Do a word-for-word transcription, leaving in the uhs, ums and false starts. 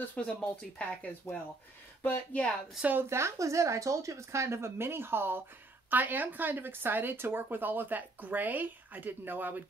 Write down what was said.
This was a multi-pack as well. But yeah, so that was it. I told you it was kind of a mini haul. I am kind of excited to work with all of that gray. I didn't know I would